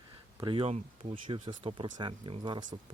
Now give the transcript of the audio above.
Прийом получився 100%. Зараз от.